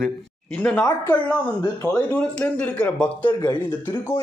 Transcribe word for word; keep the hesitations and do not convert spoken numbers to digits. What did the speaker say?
இந்த நாட்கள்லாம் வந்து தொலை தூரத்திலேருந்து இருக்கிற பக்தர்கள் இந்த திருக்கோயில்.